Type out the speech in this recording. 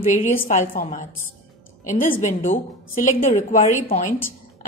Various file formats. In this window, select the required point.